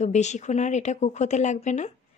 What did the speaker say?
তো বেশিক্ষণ আর এটা কুক হতে লাগবে না।